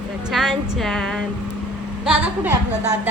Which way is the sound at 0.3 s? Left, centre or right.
Centre.